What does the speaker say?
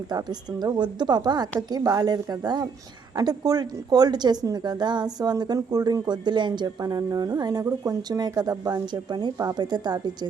తాపిస్తుందో. వద్దు పాప, అక్కకి బాగాలేదు కదా, అంటే కోల్డ్ చేసింది కదా, సో అందుకని కూల్ డ్రింక్ వద్దులే అని చెప్పాను అన్నాను. అయినా కూడా కొంచెమే కదబ్బా అని చెప్పని పాప అయితే తాపిచ్చేసింది.